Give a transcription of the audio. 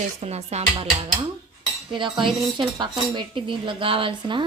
వేసుకున్న సాంబార్ లాగా. ఇది ఒక 5 నిమిషాలు పక్కన పెట్టి దీంట్లో కావాల్సిన.